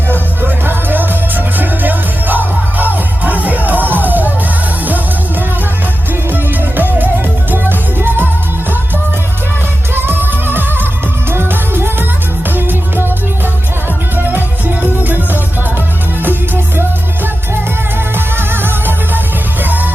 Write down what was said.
노래하며 춤을 추며.